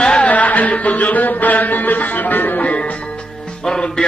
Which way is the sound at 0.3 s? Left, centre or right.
Left.